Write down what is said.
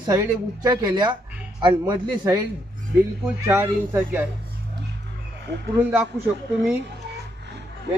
Side उच्च केल्या आणि मधली साईड बिलकुल 4 इंचाची आहे. उकरून दाखवू शकतो मी.